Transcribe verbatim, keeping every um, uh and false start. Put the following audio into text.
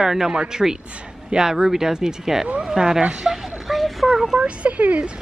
There are no more treats. Yeah, Ruby does need to get fatter. Play for horses.